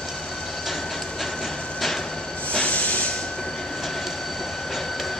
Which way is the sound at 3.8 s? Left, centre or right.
Centre.